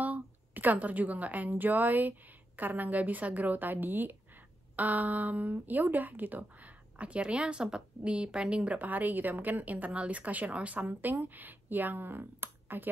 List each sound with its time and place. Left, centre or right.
0.0 s a woman's voice: right